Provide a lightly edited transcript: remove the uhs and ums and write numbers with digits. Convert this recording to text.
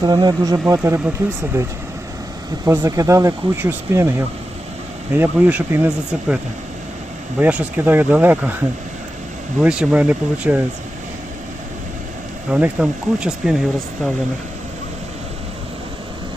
Сторони дуже багато рибаків сидить і позакидали кучу спінінгів. І я боюсь, щоб їх не зацепити. Бо я щось кидаю далеко, ближче в мене не виходить. А в них там куча спінінгів розставлених.